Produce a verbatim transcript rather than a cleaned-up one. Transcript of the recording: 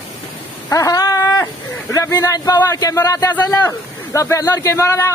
Redmi nine power camera test lo. La penon camera lang.